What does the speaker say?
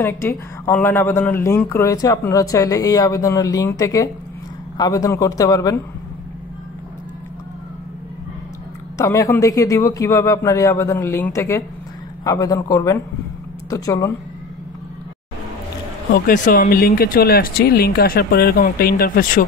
একটি অনলাইন আবেদনের লিঙ্ক রয়েছে, আপনারা চাইলে এই আবেদনের লিঙ্ক থেকে আবেদন করতে পারবেন। তো আমি এখন দেখিয়ে দিব কিভাবে আপনার এই আবেদনের লিঙ্ক থেকে আবেদন করবেন। তো চলুন। ওকে, সো আমি লিঙ্কে চলে আসছি। লিঙ্কে আসার পর এরকম একটা ইন্টারফেস শো।